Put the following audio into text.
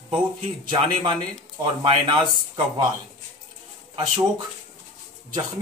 बहुत ही जाने माने और मायनाज कव्वाल अशोक जख्मी।